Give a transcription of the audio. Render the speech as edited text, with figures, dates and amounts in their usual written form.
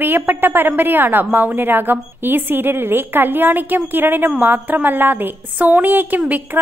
പ്രിയപ്പെട്ട പരമ്പരയാണ് മൗനരാഗം. ഈ സീരിയലിലെ കല്യാണിക്കും കിരണിനും മാത്രമല്ലാതെ സോണിയയ്ക്കും.